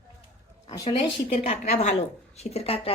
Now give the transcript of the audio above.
আসলে শীতের কাঁকড়া ভালো, শীতের কাঁকড়া।